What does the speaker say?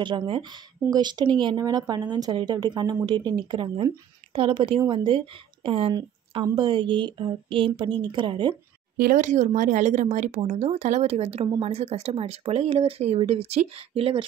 உங்கள் இஷ்டம், நீங்கள் என்ன வேணால் பண்ணுங்கன்னு சொல்லிட்டு அப்படியே கண்ணை மூடிட்டு நிற்கிறாங்க. தளபதியும் வந்து அம்பை எய்ம் பண்ணி நிற்கிறாரு. இளவரசி ஒரு மாதிரி அழுகிற மாதிரி போனதும் தளபதி வந்து ரொம்ப மனசு கஷ்டமாயிடுச்சு போல். இளவரசியை விடுவிச்சு இளவரசி.